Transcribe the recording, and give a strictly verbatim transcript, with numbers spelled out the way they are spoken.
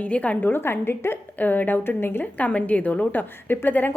Video കണ്ടോളൂ. കണ്ടിട്ട് doubt ഉണ്ടെങ്കിൽ കമൻറ്റ് ചെയ്തോളൂ കേട്ടോ. റിപ്ലൈ തരാൻ.